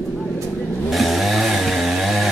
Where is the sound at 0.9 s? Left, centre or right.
Centre.